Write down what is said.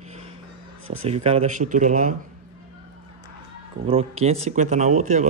Só sei que o cara da estrutura lá cobrou 550 na outra e agora.